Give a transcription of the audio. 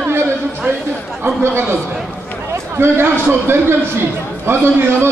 რეზო ჩხეიძე ამ ქვეყანაზე. თქვენ გახსოვთ ბერგემში ბატონი.